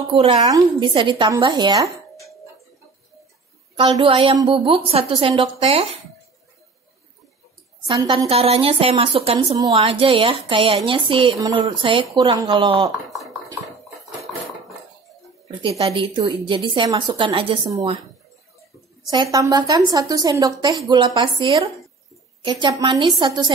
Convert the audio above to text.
Kurang bisa ditambah ya. Kaldu ayam bubuk 1 sendok teh. Santan karanya saya masukkan semua aja ya. Kayaknya sih menurut saya kurang kalau seperti tadi itu. Jadi saya masukkan aja semua. Saya tambahkan 1 sendok teh gula pasir, kecap manis 1